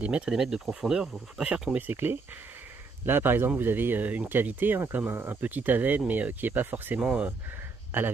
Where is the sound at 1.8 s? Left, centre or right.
Right.